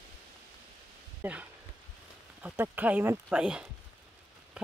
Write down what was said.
จ้ะ เอาตะไคร่มันไป